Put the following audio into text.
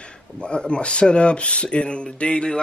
My setups in daily life.